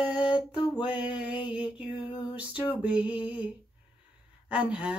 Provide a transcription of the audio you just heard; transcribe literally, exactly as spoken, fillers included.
The way it used to be and